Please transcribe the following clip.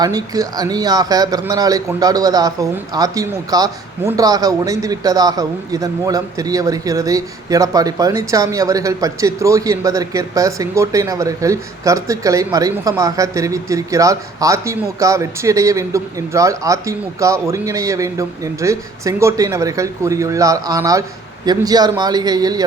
அணிக்கு அணியாக பிறந்தநாளை கொண்டாடுவதாகவும் அதிமுக மூன்றாக உடைந்து விட்டதாகவும் இதன் மூலம் தெரிய வருகிறது. எடப்பாடி பழனிசாமி அவர்கள் பச்சை துரோகி என்பதற்கேற்ப செங்கோட்டையன் அவர்கள் கருத்துக்களை மறைமுகமாக தெரிவித்திருக்கிறார். அதிமுக வெற்றியடைய வேண்டும் என்றால் அதிமுக ஒருங்கிணைய வேண்டும் என்று செங்கோட்டையன் அவர்கள் கூறியுள்ளார். ஆனால் எம்ஜிஆர் மாளிகையில்.